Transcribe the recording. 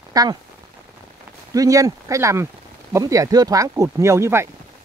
Căng. Tuy nhiên, cách làm bấm tỉa thưa thoáng cụt nhiều như vậy.